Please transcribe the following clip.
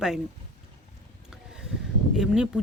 পাইনি। এমনি।